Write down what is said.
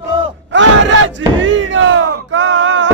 अरे जीनो का।